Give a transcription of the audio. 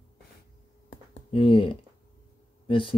이.